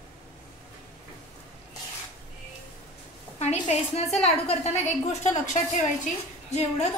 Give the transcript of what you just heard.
आणि बेसनाचे लाडू करताना एक गोष्ट लक्षात ठेवायची, जेवढं